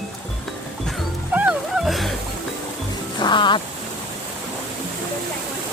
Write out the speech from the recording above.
ขาด